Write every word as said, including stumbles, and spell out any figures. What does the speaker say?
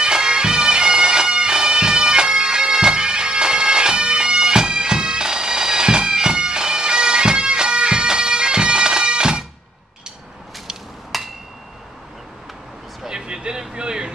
If you didn't feel your